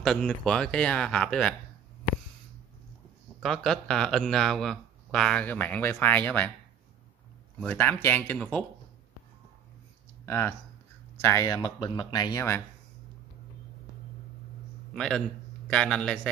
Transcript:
Tin của cái hộp đấy bạn, có kết in qua cái mạng wifi nha các bạn, 18 trang trên một phút. Xài mực bình mực này nha các bạn. Máy in Canon Laser.